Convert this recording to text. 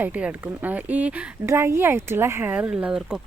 ആയിട്ട് കിടക്കും. ഈ ഡ്രൈ ആയിട്ടുള്ള ഹെയർ ഉള്ളവർക്കൊക്കെ.